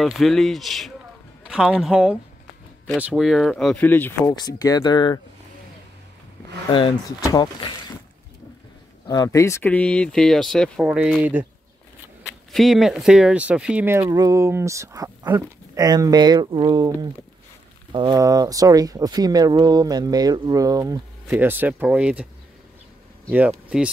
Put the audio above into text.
Village town hall. That's where village folks gather and talk. Basically, they are separated. Female, there's a female rooms and male room. Sorry, a female room and male room. They are separate. Yep, this.